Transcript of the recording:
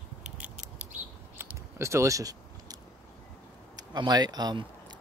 It's delicious. I might